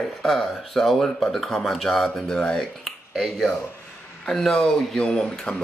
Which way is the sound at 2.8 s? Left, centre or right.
Centre.